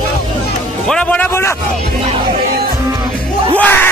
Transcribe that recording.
Bola, bola, bola.